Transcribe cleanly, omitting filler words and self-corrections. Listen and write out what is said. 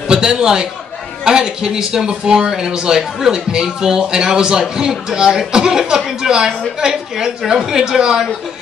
But then, like, I had a kidney stone before, and it was, like, really painful, and I was like, I'm gonna die. I'm gonna fucking die. Like, I have cancer. I'm gonna die.